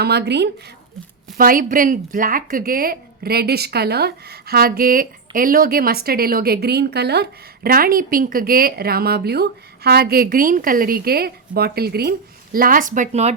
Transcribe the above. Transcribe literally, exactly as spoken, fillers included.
Green, vibrant ಬ್ಲ್ಯಾಕ್ಗೆ reddish colour, ಹಾಗೆ ಎಲ್ಲೋಗೆ, mustard ಎಲ್ಲೋಗೆ green colour, ರಾಣಿ ಪಿಂಕ್ಗೆ Rama blue, ಹಾಗೆ green ಕಲರಿಗೆ bottle green. Last but not.